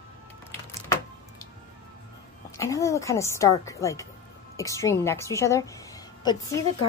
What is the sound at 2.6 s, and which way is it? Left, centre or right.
A woman's voice, centre.